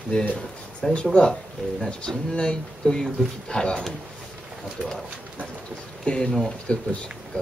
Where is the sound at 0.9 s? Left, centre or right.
Left.